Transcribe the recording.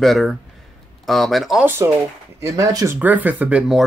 Better. And also, it matches Griffith a bit more.